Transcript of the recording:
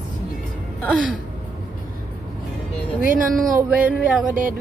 We don't know when we are going to.